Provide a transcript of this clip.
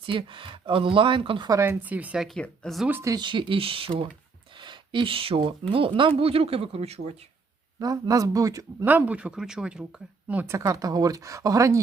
Онлайн-конференції, всякі зустрічі і що? І що? Ну, нам будуть руки викручувати. Да? Нам будуть викручувати руки. Ну, ця карта говорить, ограничити.